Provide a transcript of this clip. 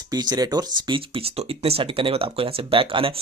Speech rate और speech pitch. तो इतने सेटिंग करने के बाद आपको यहाँ से बैक आना है।